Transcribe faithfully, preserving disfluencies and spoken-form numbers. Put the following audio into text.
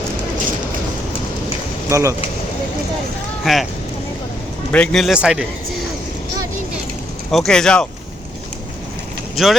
বলো। হ্যাঁ, ব্রেক নিলে সাইডে। ওকে, যাও জোরে।